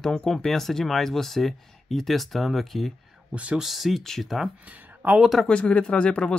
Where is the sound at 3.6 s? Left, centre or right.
Centre.